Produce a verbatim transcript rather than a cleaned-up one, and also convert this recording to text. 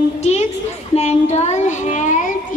Genetics, mental health.